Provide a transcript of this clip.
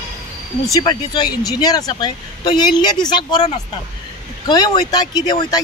मुन्सिपाल्टीचो engineer आसा पळय, तो येयल्ले दिसाक बरो नासता, खंय वयता कितें वयता.